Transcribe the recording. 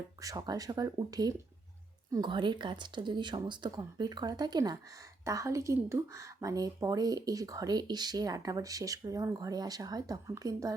সকাল সকাল উঠে ঘরের কাজটা যদি সমস্ত কমপ্লিট করা থাকে না, তাহলে কিন্তু মানে পরে এই ঘরে এসে রান্নাবাড়ি শেষ করে যখন ঘরে আসা হয় তখন কিন্তু আর।